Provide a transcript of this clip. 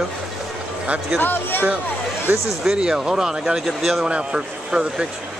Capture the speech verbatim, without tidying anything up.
I have to get the Oh, yeah. film. This is video. Hold on, I gotta get the other one out for, for the picture.